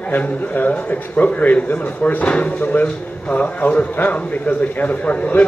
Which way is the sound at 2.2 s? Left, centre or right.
Left.